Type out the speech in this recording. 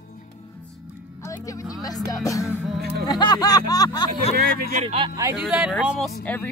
I liked it when you messed up. At the very beginning. I do that almost every